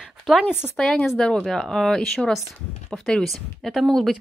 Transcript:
В плане состояния здоровья, еще раз повторюсь, это могут быть